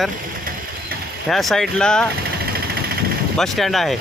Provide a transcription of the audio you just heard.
ह्या साईडला bus stand आहे.